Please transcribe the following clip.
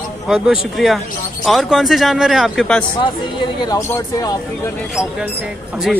बहुत बहुत शुक्रिया। और कौन से जानवर हैं आपके पास? बस ये देखिए लव बर्ड्स है, अफ्रीकन है, कॉकटेल्स है। जी।